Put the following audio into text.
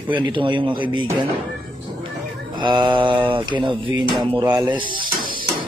Po yan dito ngayon, mga kaibigan. Kina Vina Morales.